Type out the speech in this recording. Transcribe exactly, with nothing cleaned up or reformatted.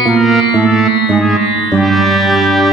(no speech)